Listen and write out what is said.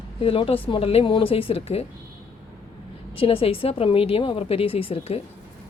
இது lotus மாடல்லே 3 size இருக்குது. சின்ன சைஸு, அப்புறம் மீடியம், அப்புறம் பெரிய சைஸ் இருக்குது.